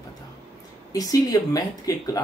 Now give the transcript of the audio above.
पता। इसीलिए मैथ के क्लास।